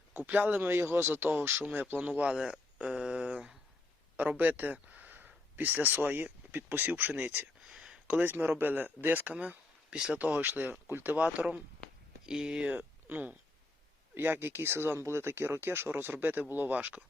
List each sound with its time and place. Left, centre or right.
0.1 s speech: right
0.7 s speech: right
2.5 s a sound: centre
4.2 s speech: right
7.7 s a sound: right
8.2 s speech: right
9.3 s a sound: right
10.1 s speech: right
12.2 s speech: centre
12.7 s speech: right
14.2 s speech: right
16.7 s speech: right